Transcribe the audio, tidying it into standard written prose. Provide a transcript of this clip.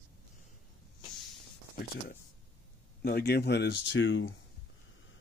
Like that. Now the game plan is to